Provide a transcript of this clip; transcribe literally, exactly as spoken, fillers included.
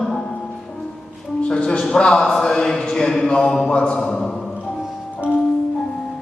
Przecież pracę ich dzienną płacono.